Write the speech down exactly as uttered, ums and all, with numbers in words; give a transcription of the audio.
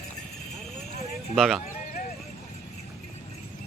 बघा.